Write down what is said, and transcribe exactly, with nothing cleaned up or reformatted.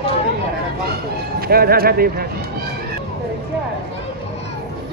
ठहर ठहर ठहर ठहर।